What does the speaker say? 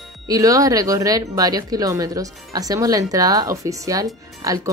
Y luego de recorrer varios kilómetros, hacemos la entrada oficial al